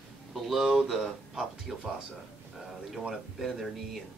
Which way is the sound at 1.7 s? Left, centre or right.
Centre.